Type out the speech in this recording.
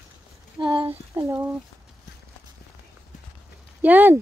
Ah, hello. Yan.